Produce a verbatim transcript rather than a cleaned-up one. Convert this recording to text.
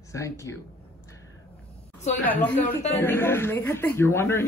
Thank you. So, mira, lo que ahorita dijo. You're wondering.